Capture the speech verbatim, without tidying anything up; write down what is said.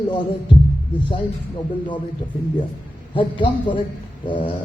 Laureate, the science Nobel laureate of India, had come for a uh,